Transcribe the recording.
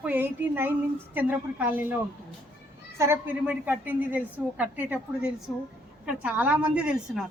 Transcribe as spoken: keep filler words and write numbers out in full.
Eighty nine నుంచి చంద్రపూర్ కాలనీలో ఉంటుంది. సరే, పిరమిడ్ కట్టింది తెలుసు, కట్టేటప్పుడు తెలుసు, ఇక్కడ చాలామంది తెలుసు నాకు.